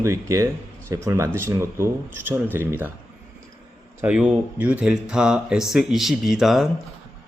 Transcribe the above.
있게 제품을 만드시는 것도 추천을 드립니다. 자, 요 뉴델타 S22단.